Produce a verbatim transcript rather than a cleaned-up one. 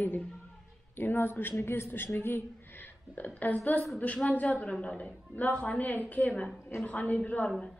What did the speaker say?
دیدیم. این از گشنگی است، تشنگی. از دوست که دشمن زیاد دارم لاله. لا خانه کیمه، این خانه برار.